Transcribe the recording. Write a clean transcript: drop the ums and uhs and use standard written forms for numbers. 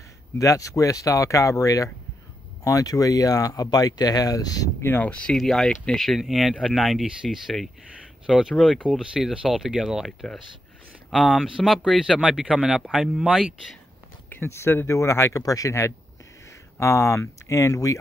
That square style carburetor onto a bike that has, you know, CDI ignition and a 90cc. So it's really cool to see this all together like this. Some upgrades that might be coming up. I might consider doing a high compression head. And we